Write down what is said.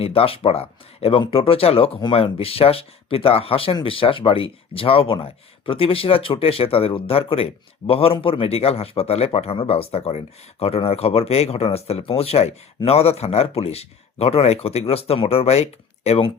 দাসপাড়া এবং টোটো চালক হুমায়ুন বিশ্বাস, পিতা হাসেন বিশ্বাস, বাড়ি ঝাউবোনায়। প্রতিবেশীরা ছুটে এসে তাদের উদ্ধার করে বহরমপুর মেডিকেল হাসপাতালে পাঠানোর ব্যবস্থা করেন। ঘটনার খবর পেয়ে ঘটনাস্থলে পৌঁছায় নওদা থানার পুলিশ। ঘটনায় ক্ষতিগ্রস্ত মোটরবাইক এবং